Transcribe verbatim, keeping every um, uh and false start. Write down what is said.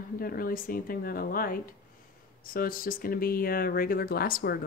I didn't really see anything that I liked. So it's just gonna be uh, regular glassware.